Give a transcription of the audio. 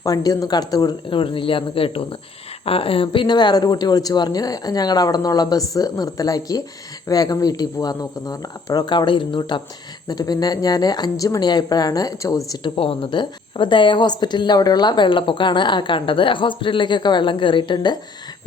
വണ്ടിയൊന്നും കടത്തി വിടുന്നില്ല എന്ന് കേട്ടു എന്ന്. പിന്നെ വേറൊരു കുട്ടി വിളിച്ച് പറഞ്ഞ് ഞങ്ങളുടെ അവിടെ നിന്നുള്ള ബസ് നിർത്തലാക്കി, വേഗം വീട്ടിൽ പോകാൻ നോക്കുന്നു പറഞ്ഞു. അപ്പോഴൊക്കെ അവിടെ ഇരുന്നു കേട്ടോ. എന്നിട്ട് പിന്നെ ഞാൻ 5 മണിയായപ്പോഴാണ് ചോദിച്ചിട്ട് പോകുന്നത്. അപ്പോൾ ദയ ഹോസ്പിറ്റലിൽ അവിടെയുള്ള വെള്ളപ്പൊക്കമാണ് ആ കണ്ടത്. ഹോസ്പിറ്റലിലേക്കൊക്കെ വെള്ളം കയറിയിട്ടുണ്ട്.